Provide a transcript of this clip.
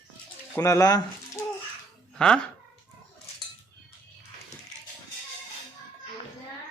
कुणाला? हां.